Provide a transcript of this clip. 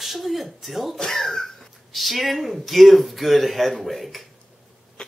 Actually a dildo. She didn't give good Hedwig.